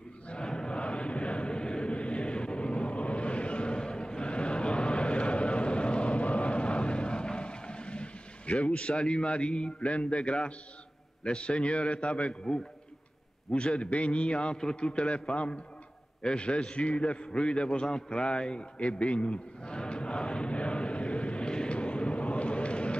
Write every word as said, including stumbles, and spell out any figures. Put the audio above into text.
Je vous salue Marie, pleine de grâce, le Seigneur est avec vous. Vous êtes bénie entre toutes les femmes, et Jésus, le fruit de vos entrailles, est béni.